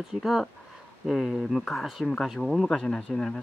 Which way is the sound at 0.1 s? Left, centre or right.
Centre.